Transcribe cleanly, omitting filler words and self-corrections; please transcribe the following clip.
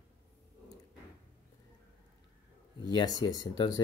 Y así es, entonces.